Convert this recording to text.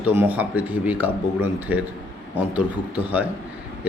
মহাপৃথিবী কাব্যগ্রন্থের অন্তর্ভুক্ত হয়।